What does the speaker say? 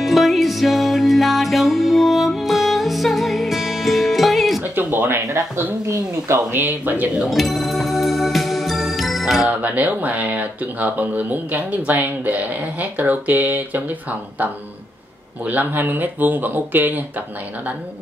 Bây giờ là đầu mùa mưa rơi. Nói chung bộ này nó đáp ứng cái nhu cầu nghe và nhìn luôn. Và nếu mà trường hợp mọi người muốn gắn cái vang để hát karaoke trong cái phòng tầm 15-20 mét vuông vẫn ok nha. Cặp này nó đánh.